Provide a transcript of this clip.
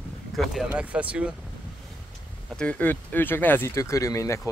Kötél megfeszül. Hát ő csak nehezítő körülménynek.